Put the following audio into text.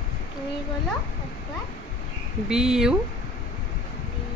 তুমি বলো একবার। BU।